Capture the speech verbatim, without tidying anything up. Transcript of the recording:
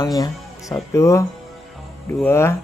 Satu, dua.